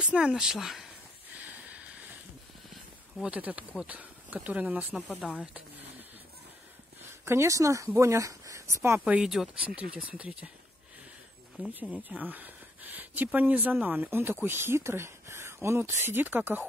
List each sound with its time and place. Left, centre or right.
0.0 s speech: centre
1.4 s a sound: centre
3.2 s speech: centre
7.2 s speech: right
9.0 s speech: centre
11.6 s speech: centre